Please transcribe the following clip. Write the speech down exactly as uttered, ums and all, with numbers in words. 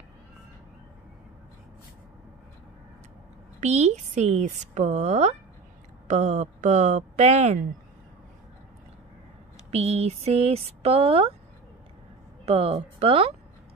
P says P, P, P, pen. P says P, P, P.